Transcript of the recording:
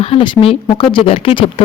మహాలక్ష్మి ముఖర్జీ గారికి చెప్తూ.